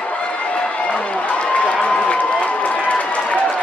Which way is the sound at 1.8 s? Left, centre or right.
Left.